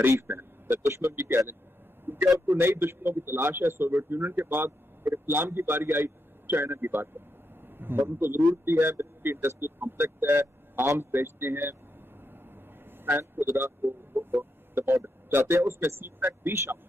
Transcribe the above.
हरीफ हैं, दुश्मन भी कह लें, क्योंकि उनको नई दुश्मनों की तलाश है। सोवियत यूनियन के बाद फिर इस्लाम की बारी आई, चाइना की बारी आई और उनको जरूरत भी है। Military industrial complex है, आर्म्स बेचते हैं, को जरा दबाव चाहते हैं, उसमें सी पैक भी शामिल।